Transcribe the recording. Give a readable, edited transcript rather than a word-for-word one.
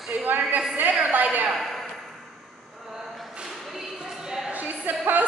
You want her to sit or lie down? She's supposed